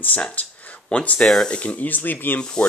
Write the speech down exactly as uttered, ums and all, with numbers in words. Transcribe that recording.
Sent. Once there, it can easily be imported.